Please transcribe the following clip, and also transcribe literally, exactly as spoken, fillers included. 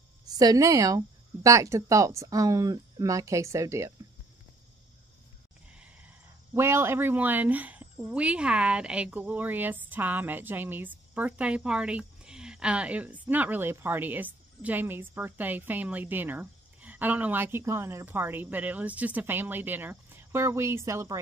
So now, back to thoughts on my queso dip. Well, everyone, we had a glorious time at Jamie's birthday party. Uh, it was not really a party. It's Jamie's birthday family dinner. I don't know why I keep calling it a party, but it was just a family dinner where we celebrate.